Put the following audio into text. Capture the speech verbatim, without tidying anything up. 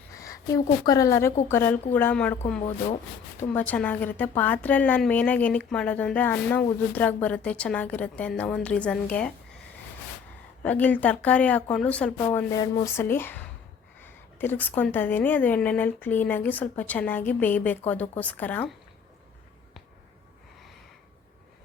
ನೀವು ಕುಕ್ಕರಲ್ಲಾದ್ರೆ ಕುಕ್ಕರಲ್ಲಿ ಕೂಡ ಮಾಡ್ಕೊಬೋದು, ತುಂಬ ಚೆನ್ನಾಗಿರುತ್ತೆ. ಪಾತ್ರೆಯಲ್ಲಿ ನಾನು ಮೇನಾಗಿ ಏನಕ್ಕೆ ಮಾಡೋದು ಅಂದರೆ ಅನ್ನ ಉದುದ್ರಾಗಿ ಬರುತ್ತೆ, ಚೆನ್ನಾಗಿರುತ್ತೆ ಅನ್ನೋ ಒಂದು ರೀಸನ್ಗೆ. ಇವಾಗ ಇಲ್ಲಿ ತರಕಾರಿ ಹಾಕ್ಕೊಂಡು ಸ್ವಲ್ಪ ಒಂದು ಎರಡು ಮೂರು ಸಲ ತಿರುಗಿಸ್ಕೊತಾ ಇದ್ದೀನಿ. ಅದು ಎಣ್ಣೆಯಲ್ಲಿ ಕ್ಲೀನಾಗಿ ಸ್ವಲ್ಪ ಚೆನ್ನಾಗಿ ಬೇಯಬೇಕು, ಅದಕ್ಕೋಸ್ಕರ.